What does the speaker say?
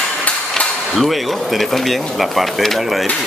Luego tenés también la parte de la gradería.